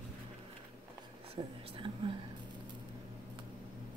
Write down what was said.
So there's that one.